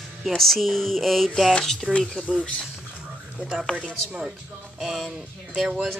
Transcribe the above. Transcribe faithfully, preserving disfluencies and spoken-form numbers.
Yeah, C A three caboose with operating smoke. And there was